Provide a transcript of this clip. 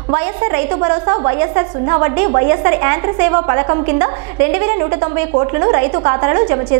వైఎస్ఆర్ రైతు భరోసా, వైఎస్ఆర్ సున్నా వడ్డీ, వైఎస్ఆర్ యంత్ర సేవ పథకం కింద 2190 కోట్లను రైతు ఖాతాలలో జమ చేశారు.